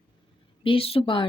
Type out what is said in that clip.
1 su bardağı.